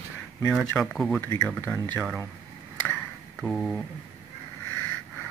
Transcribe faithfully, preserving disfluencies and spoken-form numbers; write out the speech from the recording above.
मैं आज आपको वो तरीका बताने जा रहा हूँ। तो।